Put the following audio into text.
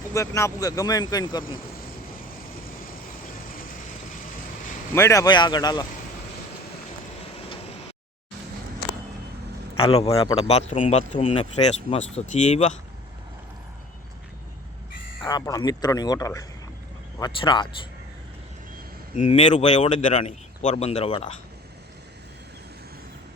પૂગે કે ના પૂગે, ગમે એમ કહીને કરવું. મળ્યા ભાઈ આગળ. હાલો હાલો ભાઈ, આપણે બાથરૂમ ને ફ્રેશ મસ્ત થઈ આવ્યા. આ આપણા મિત્રોની હોટલ વછરાજ, મેરુભાઈ વડોદરાની, પોરબંદરવાળા.